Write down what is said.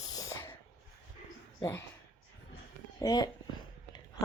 Ve.